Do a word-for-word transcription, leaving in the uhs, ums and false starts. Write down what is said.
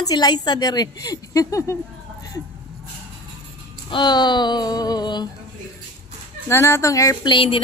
Si Liza dire. Oh. Nana tong airplane di.